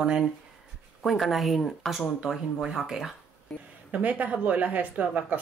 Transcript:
Kuinka näihin asuntoihin voi hakea? No meitähän voi lähestyä vaikka.